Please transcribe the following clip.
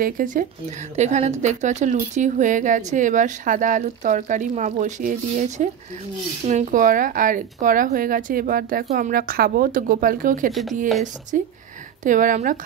রেখেছে। তো এখানে তো দেখতে পাচ্ছ লুচি হয়ে গেছে, এবার সাদা আলুর তরকারি মা বসিয়ে দিয়েছে করা, আর করা হয়ে গেছে। এবার দেখো আমরা খাবো, তো গোপালকেও খেতে দিয়ে এসেছি। তো এবার আমরা।